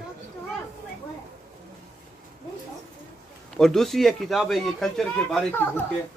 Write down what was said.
और दूसरी ये किताब है, ये कल्चर के बारे की बुक है।